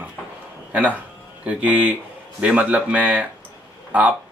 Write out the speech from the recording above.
है ना, क्योंकि बेमतलब में आप।